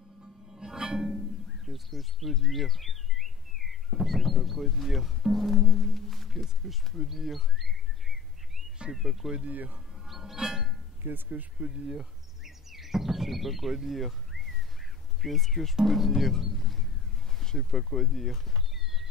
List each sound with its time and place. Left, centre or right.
0.6 s music: right
1.7 s speech: centre
8.9 s speech: centre
10.0 s wind chime: centre
11.1 s speech: right
11.6 s speech: right
12.4 s speech: centre